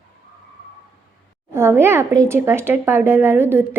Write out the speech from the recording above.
હવે આપણે જે કસ્ટર્ડ પાવડરવાળું દૂધ